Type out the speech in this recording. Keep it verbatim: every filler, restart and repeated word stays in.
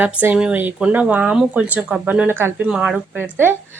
ఏమి వేయకుండా వాము కొంచెం కొబ్బరి నూనె కలిపి మాడుకు పెడితే.